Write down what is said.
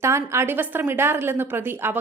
താൻ അടിവസ്ത്രമിടാറില്ലെന്ന് പ്രതി.